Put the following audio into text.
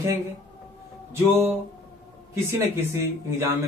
देखेंगे जो किसी न किसी एग्जाम में।